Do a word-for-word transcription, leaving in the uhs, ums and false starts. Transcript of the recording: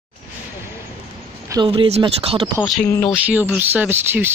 Hello everybody, it's Metro car departing North Shields with service to.